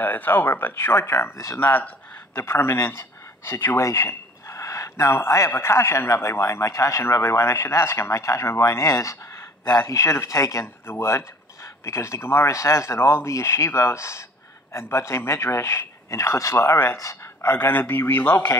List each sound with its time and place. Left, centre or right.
0.0 s speech: left
1.6 s speech: left
2.3 s speech: left
3.8 s a sound: left
5.5 s a man's voice: left